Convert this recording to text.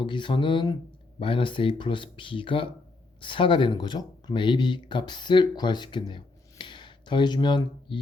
여기서는 마이너스 a 플러스 b가 4가 되는 거죠. 그러면 ab 값을 구할 수 있겠네요. 더해주면.